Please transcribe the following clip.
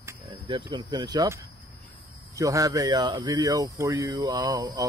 And Deb's going to finish up. She'll have a video for you.